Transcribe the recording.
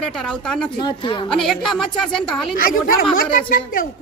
આવતા નથી અને એટલા મચ્છર છે ને તો હાલીને તો મોઢામાં કરે છે.